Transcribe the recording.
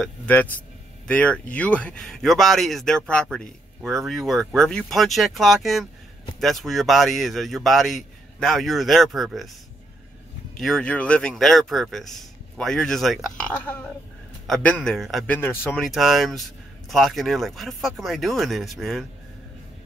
That's their, your body is their property. Wherever you work, wherever you punch that clock in, that's where your body is. Your body, now you're their purpose. You're living their purpose. While you're just like, ah. I've been there. I've been there so many times, clocking in like, why the fuck am I doing this, man?